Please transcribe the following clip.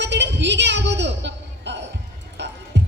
ಹೀಗೆ ಆಗೋದು.